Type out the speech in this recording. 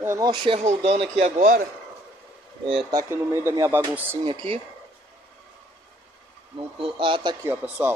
Eu não achei a roldana aqui agora. Tá aqui no meio da minha baguncinha aqui. Não tô... Ah, tá aqui, ó, pessoal.